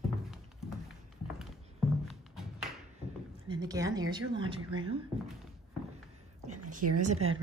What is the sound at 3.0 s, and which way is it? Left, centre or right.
A woman's voice, centre.